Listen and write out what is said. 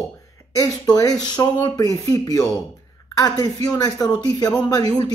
Esto es solo el principio. Atención a esta noticia bomba de última.